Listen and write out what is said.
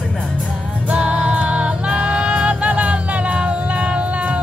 La la la la la la la.